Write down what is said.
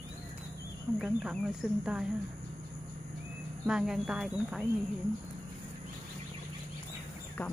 Không cẩn thận là sưng tay ha. Mang găng tay cũng phải nguy hiểm. Cầm.